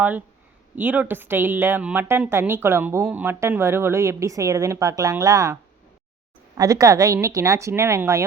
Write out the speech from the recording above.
ஈரோட்டு ஸ்டைலில் மட்டன் தண்ணி குழம்பும் மட்டன் வறுவலும் எப்படி செய்கிறதுன்னு பார்க்கலாங்களா? அதுக்காக இன்றைக்கி நான் சின்ன வெங்காயம்.